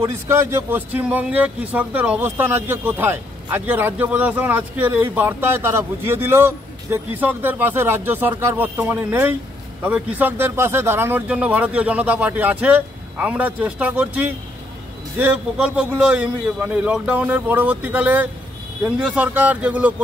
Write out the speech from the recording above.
পরিষ্কার যে পশ্চিমবঙ্গে কৃষকদের অবস্থান আজকে কোথায়। আজকে রাজ্য প্রশাসন আজকের এই বার্তায় তারা বুঝিয়ে দিল যে কৃষকদের পাশে রাজ্য সরকার বর্তমানে নেই, তবে কৃষকদের পাশে দাঁড়ানোর জন্য ভারতীয় জনতা পার্টি আছে। আমরা চেষ্টা করছি যে প্রকল্পগুলো মানে লকডাউনের পরবর্তীকালে কেন্দ্রীয় সরকার যেগুলো।